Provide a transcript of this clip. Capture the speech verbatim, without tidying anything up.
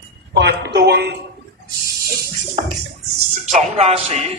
เปิดดวง สิบสอง ราศี